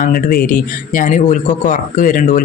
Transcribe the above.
അങ്ങോട്ട് വരി, ഞാൻ ഓൽക്കൊക്കെ ഉറക്ക് വരുന്നുണ്ട്.